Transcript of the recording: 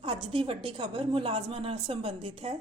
اج دی وڈی خبر ملازماں نال سمبندھت ہے۔